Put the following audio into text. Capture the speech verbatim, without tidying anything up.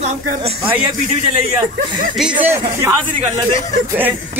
भाई ये पीछे भी चले गया, पीछे यहाँ से निकलना थे।